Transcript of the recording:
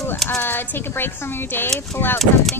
Take a break from your day, pull out something.